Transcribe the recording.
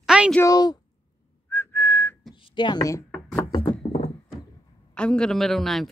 Angel! She's down there. I haven't got a middle name.